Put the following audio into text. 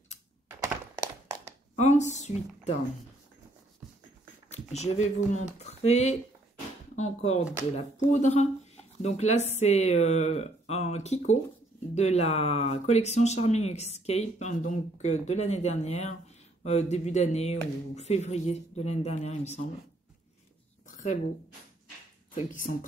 Ensuite, je vais vous montrer encore de la poudre. Donc là, c'est un Kiko de la collection Charming Escape, donc de l'année dernière, début d'année ou février de l'année dernière, il me semble. Très beau, qui sent.